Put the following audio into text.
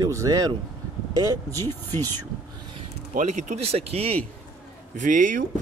Zero é difícil. Olha que tudo isso aqui veio.